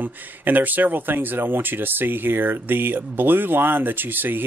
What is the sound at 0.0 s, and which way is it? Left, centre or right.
Speech, right.